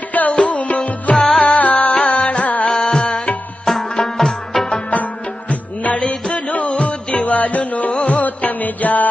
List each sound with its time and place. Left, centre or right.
0.1 s music: left
1.1 s music: centre
1.5 s music: left
2.7 s music: centre
5.5 s music: left